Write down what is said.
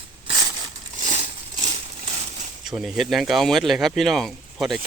ช่วงนี้เฮ็ดหยังก็เอาหมดเลยครับพี่น้องพอได้